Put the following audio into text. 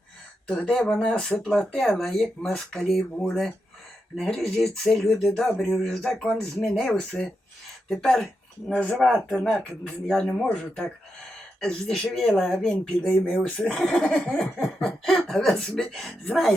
Тогди вона се платила, як москалі були. Не гризіться, люди добрі, вже закон змінився. Тепер назвати я не можу так. Здешевіла, а він підіймився. А ви собі знаєте.